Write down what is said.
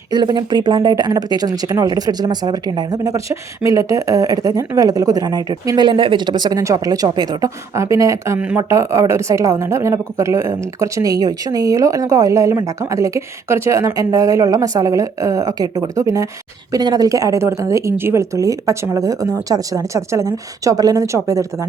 ഇതിലിപ്പോൾ ഞാൻ pre planned ആയിട്ട് അങ്ങനെ പ്രത്യേകിച്ച് ഒന്നും ചിക്കൻ ഓൾറെഡി ഫ്രിഡ്ജിൽ മസാല പുരട്ടി ഉണ്ടായിരുന്നു. പിന്നെ കുറച്ച് മില്ലറ്റ് എടുത്ത് ഞാൻ വെള്ളത്തിൽ കുതിരാനായിട്ട്. മീൻവെയിൽ എന്റെ വെജിറ്റബിൾസ് ഒക്കെ ഞാൻ ചോപ്പറിൽ ചോപ്പ് ചെയ്തു കേട്ടോ. പിന്നെ മുട്ട അവിടെ ഒരു സൈഡിലാവുന്നുണ്ട്. ഞാനപ്പോൾ കുക്കറിൽ കുറച്ച് നെയ്യ് ഒഴിച്ചു. നെയ്യിലോ അല്ലെങ്കിൽ നമുക്ക് ഓയിലായാലും ഉണ്ടാക്കാം. അതിലേക്ക് കുറച്ച് എന്റെ കയ്യിലുള്ള മസാലകൾ ഒക്കെ ഇട്ട് കൊടുത്തു. പിന്നെ ഞാൻ അതിലേക്ക് ആഡ് ചെയ്ത് കൊടുക്കുന്നത് ഇഞ്ചി, വെളുത്തുള്ളി, പച്ചമുളക് ഒന്ന് ചതച്ചതാണ്. ചതച്ചല്ല, ഞാൻ ചോപ്പറിൽ നിന്ന് ചോപ്പ് ചെയ്തെടുത്തതാണ്.